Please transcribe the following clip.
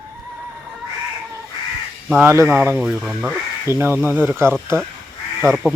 4 നാടൻ കോഴികളുണ്ട്. പിന്നെ ഒന്ന് ഒരു കറുപ്പും.